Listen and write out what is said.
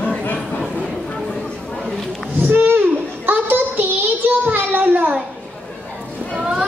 অত তেজও ভালো নয়।